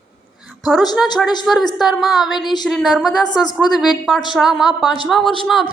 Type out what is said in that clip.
ભરૂચના ઝાડેશ્વર વિસ્તારમાં આવેલી શ્રી નર્મદા સંસ્કૃત વેદ પાઠશાળામાં પાંચમા વર્ષમાં.